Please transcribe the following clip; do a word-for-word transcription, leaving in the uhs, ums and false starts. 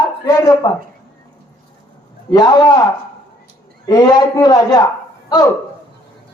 ಹೇಳ್ರಪ್ಪ. ಯಾವ ಯಯಾತಿ ರಾಜ? ಹೌದು.